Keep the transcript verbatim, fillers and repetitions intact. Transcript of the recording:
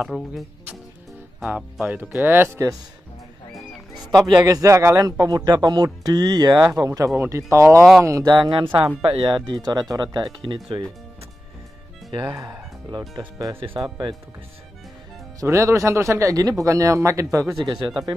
Guys. Apa itu guys, guys? Stop ya guys ya, kalian pemuda-pemudi ya, pemuda-pemudi tolong jangan sampai ya dicoret-coret kayak gini cuy. Ya, lodas basis apa itu guys? Sebenarnya tulisan-tulisan kayak gini bukannya makin bagus sih guys ya, tapi